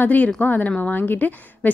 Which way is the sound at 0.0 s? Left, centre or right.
Left.